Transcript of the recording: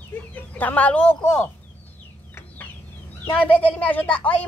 Tá maluco? Não, em vez dele me ajudar. Olha aí.